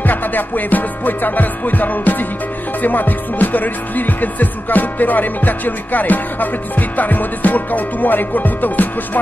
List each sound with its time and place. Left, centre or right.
0.0 s music: left